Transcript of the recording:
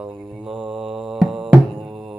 الله.